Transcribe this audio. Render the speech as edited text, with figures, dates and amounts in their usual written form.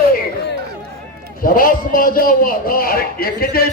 शबास माझ्या वाघा. अरे 41.